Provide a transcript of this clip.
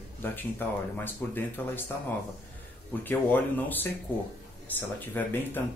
da tinta óleo, mas por dentro ela está nova, porque o óleo não secou. Se ela tiver bem